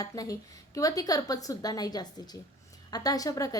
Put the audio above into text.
नाही किंवा ती करपतसुद्धा नाही जास्तीची. आता अशा प्रकारे.